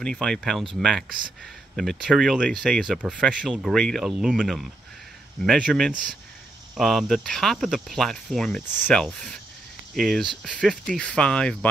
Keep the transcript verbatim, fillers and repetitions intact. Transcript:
seventy-five pounds max. The material, they say, is a professional grade aluminum. Measurements, um, the top of the platform itself is fifty-five by